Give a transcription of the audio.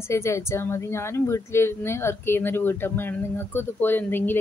Message അയച്ചാൽ മതി. ഞാനും വീട്ടിലിരുന്ന് വർക്ക് ചെയ്യുന്നൊരു വീട്ടമ്മയാണ്. നിങ്ങൾക്കും ഇതുപോലെ എന്തെങ്കിലും.